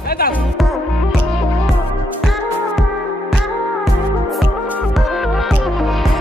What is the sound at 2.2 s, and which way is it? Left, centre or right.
Music, centre.